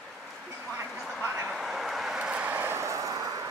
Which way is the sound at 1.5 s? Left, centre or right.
Centre.